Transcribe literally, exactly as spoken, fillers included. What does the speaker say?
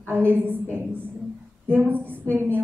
A resistência. Temos que experimentar.